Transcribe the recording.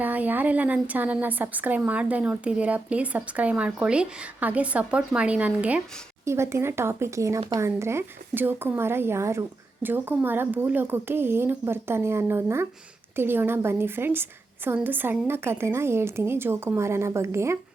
ಯಾರೆಲ್ಲ ನನ್ನ ಚಾನಲ್ನ ಸಬ್ಸ್ಕ್ರೈಬ್ ಮಾಡದೆ ನೋಡ್ತಿದ್ದೀರಾ, ಪ್ಲೀಸ್ ಸಬ್ಸ್ಕ್ರೈಬ್ ಮಾಡ್ಕೊಳ್ಳಿ, ಹಾಗೆ ಸಪೋರ್ಟ್ ಮಾಡಿ ನನಗೆ. ಇವತ್ತಿನ ಟಾಪಿಕ್ ಏನಪ್ಪ ಅಂದರೆ, ಜೋಕುಮಾರ ಯಾರು, ಜೋಕುಮಾರ ಭೂಲೋಕಕ್ಕೆ ಏನಕ್ಕೆ ಬರ್ತಾನೆ ಅನ್ನೋದನ್ನ ತಿಳಿಯೋಣ ಬನ್ನಿ ಫ್ರೆಂಡ್ಸ್. ಸೊ ಒಂದು ಸಣ್ಣ ಕಥೆನ ಹೇಳ್ತೀನಿ ಜೋಕುಮಾರನ ಬಗ್ಗೆ.